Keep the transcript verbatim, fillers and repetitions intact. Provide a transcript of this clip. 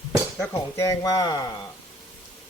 เจ้าของแจ้งว่า